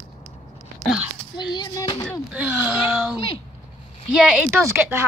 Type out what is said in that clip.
Wait, yeah, no. Come here. Yeah, it does get the